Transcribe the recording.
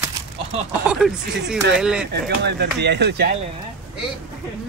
Oh, sí, sí duele. Es como el tortillazo chale, ¿eh? Sí.